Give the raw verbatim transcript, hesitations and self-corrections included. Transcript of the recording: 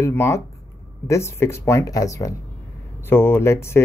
We'll mark this fixed point as well. So let's say